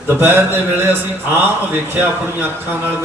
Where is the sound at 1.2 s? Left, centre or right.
Right.